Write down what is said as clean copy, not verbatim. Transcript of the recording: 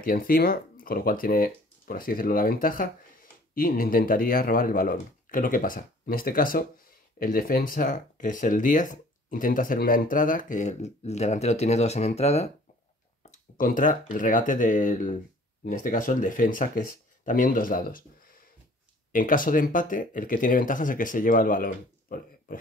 Aquí encima, con lo cual tiene, por así decirlo, la ventaja, y le intentaría robar el balón. ¿Qué es lo que pasa? En este caso, el defensa, que es el 10, intenta hacer una entrada, que el delantero tiene dos en entrada, contra el regate del, en este caso, el defensa, que es también dos dados. En caso de empate, el que tiene ventaja es el que se lleva el balón. Por